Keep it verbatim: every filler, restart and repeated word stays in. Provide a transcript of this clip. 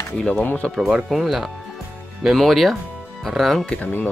Y lo vamos a probar con la memoria RAM, que también no.